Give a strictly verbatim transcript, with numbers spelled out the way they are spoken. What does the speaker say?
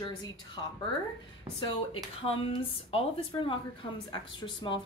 Jersey topper. So it comes, all of this Bryn Walker comes extra small.